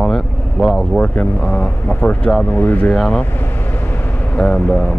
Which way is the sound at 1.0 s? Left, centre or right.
Left.